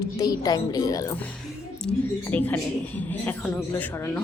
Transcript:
এই টাইম লেগে গেল। আর এখানে এখন ওগুলো সরানো।